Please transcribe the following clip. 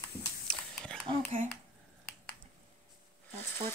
Okay. That's 4.